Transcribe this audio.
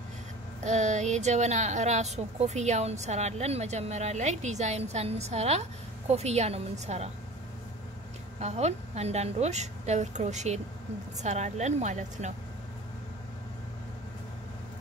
የጀበና ራሱ ኮፍያውን እንሰራለን። መጀመሪያ ላይ ዲዛይን ሳንሰራ ኮፍያ ነው የምንሰራ። አሁን አንዳንዶች double crochet እንሰራለን ማለት ነው።